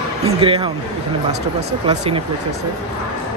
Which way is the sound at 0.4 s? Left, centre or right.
Centre.